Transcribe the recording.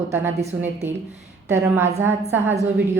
होताना दिसून येतील. तर माझा आजचा हा जो व्हिडिओ.